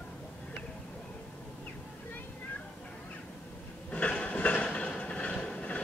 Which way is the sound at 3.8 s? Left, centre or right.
Left.